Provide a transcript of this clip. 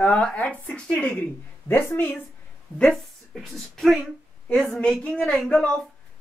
at 60 degree. This means this string is making an angle of